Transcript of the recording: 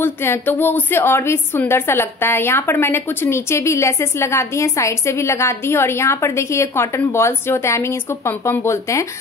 तो वो उससे और भी सुंदर सा लगता है। यहाँ पर मैंने कुछ नीचे भी लेसेस लगा दी हैं, साइड से भी लगा दी है। और यहाँ पर देखिए ये कॉटन बॉल्स जो होते हैं, I mean इसको पम्पम बोलते हैं।